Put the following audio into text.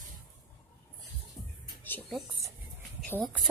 She looks.